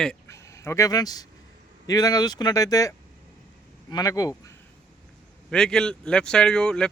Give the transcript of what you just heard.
Okay friends, ఈ విధంగా చూసుకున్నట్టయితే మనకు vehicle left side view, left.